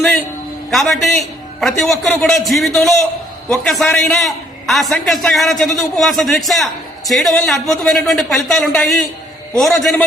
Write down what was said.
కాబట్టి ప్రతి ఒక్కరూ కూడా జీవితంలో ఒక్కసారైనా ఆ సంకష్టహర చతుర్థి ఉపవాస దీక్ష చేయడం వల్ల అద్భుతమైనటువంటి ఫలితాలు ఉంటాయి. పూర్వజన్మ.